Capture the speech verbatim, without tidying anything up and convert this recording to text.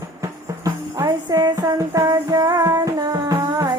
ऐसे संत जन.